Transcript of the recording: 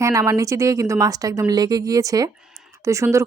হ্যাঁ, আমার নিচে দিয়ে কিন্তু মাছটা একদম লেগে গিয়েছে। তো সুন্দর।